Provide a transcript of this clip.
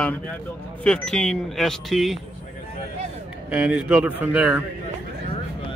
15 ST, and he's built it from there.